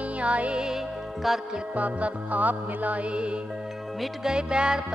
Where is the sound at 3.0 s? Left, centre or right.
Right.